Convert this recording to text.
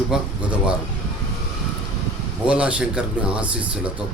శుభ బుధవారం. భోళాశంకరుని ఆశీస్సులతో.